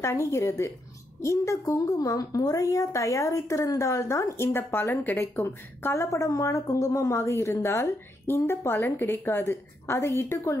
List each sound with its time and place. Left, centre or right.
0.0 s speech: left
6.0 s speech: left